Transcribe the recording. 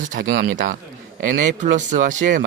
작용합니다. Na 플러스와 Cl-